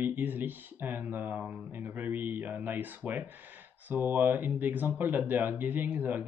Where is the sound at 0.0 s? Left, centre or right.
Right.